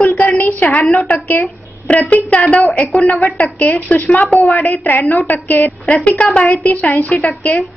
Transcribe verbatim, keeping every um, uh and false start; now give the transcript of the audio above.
कुलकर्णी शहाण्णव टक्के, प्रतीक जाधव एकोणनव्वद टक्के, सुषमा पोवाडे त्र्याण्णव टक्के, रसिका बाहेती शहाऐंशी टक्के.